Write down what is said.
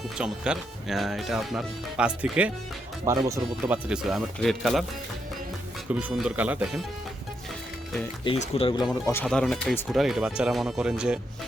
খুব চমৎকার। এটা আপনার 5 থেকে 12 বছর পর্যন্ত বাচ্চাদের স্কুটার। আমার রেড কালার, খুবই সুন্দর কালার দেখেন। এই স্কুটারগুলো আমার অসাধারণ একটা স্কুটার। এটা বাচ্চারা মনে করেন যে